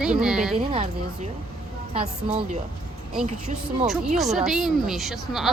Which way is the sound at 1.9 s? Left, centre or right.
Centre.